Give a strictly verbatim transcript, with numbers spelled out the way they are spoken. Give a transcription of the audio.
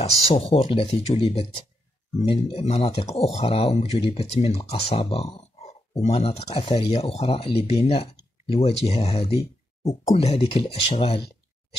الصخور التي جلبت من مناطق أخرى وجلبت من القصبة ومناطق أثرية أخرى لبناء الواجهة هذه، وكل هذه الأشغال.